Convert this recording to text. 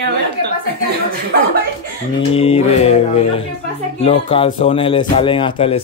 Lo que pasa es que Mire, ve. Los calzones le salen hasta el